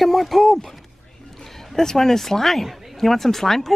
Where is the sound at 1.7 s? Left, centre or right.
Centre.